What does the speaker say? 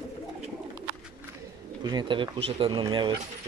Później te wypuszczę to będą miały.